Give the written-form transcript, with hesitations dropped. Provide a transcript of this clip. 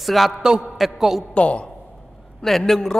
100 ekor uto. Neh,